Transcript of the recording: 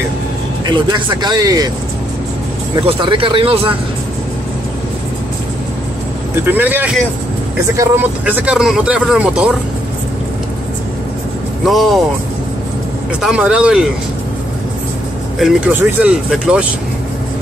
En los viajes acá de Costa Rica a Reynosa. El primer viaje, ese carro no traía freno de motor. No, estaba madreado el microswitch del clutch.